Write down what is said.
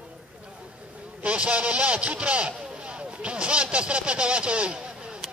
احسان الله چترا طوفان ته سره پته واچوئ.